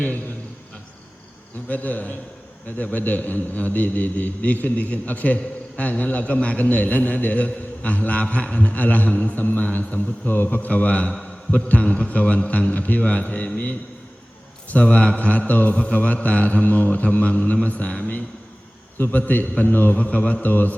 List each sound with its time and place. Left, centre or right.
1.6 s a man's voice: left
20.1 s a man's voice: left